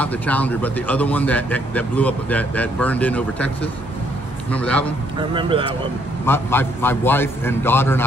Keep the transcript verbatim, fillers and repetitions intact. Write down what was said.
The Challenger, but the other one that, that, that blew up, that, that burned in over Texas. Remember that one? I remember that one. My, my, my wife and daughter and I.